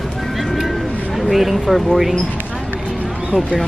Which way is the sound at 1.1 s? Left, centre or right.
Centre.